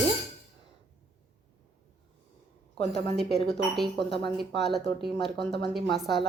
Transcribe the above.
కొంతమంది పెరుగుతోటి, కొంతమంది పాలతోటి, మరి కొంతమంది మసాలా.